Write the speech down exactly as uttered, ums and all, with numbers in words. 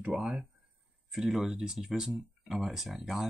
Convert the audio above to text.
Dual. Für die Leute, die es nicht wissen, aber ist ja egal.